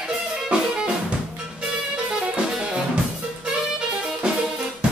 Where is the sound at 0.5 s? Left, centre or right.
Centre.